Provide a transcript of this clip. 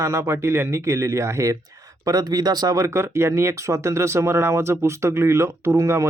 नाना पाटील यांनी केलेली आहे. परत विदा सावरकर यांनी एक स्वातंत्र्य समर नावाचं पुस्तक लिहिलं तुरुंगामध्ये.